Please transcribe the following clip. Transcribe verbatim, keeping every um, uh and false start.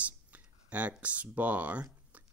X bar.